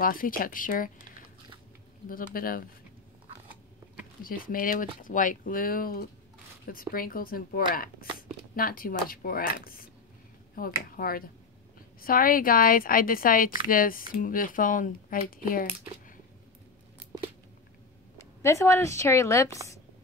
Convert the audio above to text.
Glossy texture. A little bit of, just made it with white glue with sprinkles and borax. Not too much borax. It will get hard. Sorry guys, I decided to just move the phone right here. This one is Cherry Lips.